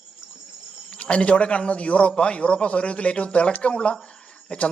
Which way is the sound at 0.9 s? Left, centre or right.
Left.